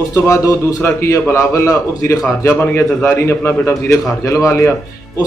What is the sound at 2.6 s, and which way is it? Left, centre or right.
A man's voice, left.